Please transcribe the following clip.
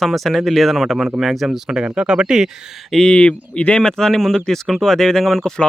సమస్య అనేది లేదనమాట మనకు మ్యాక్సిమం చూసుకుంటే కనుక. కాబట్టి ఇదే మెథడాన్ని ముందుకు తీసుకుంటూ అదేవిధంగా మనకు.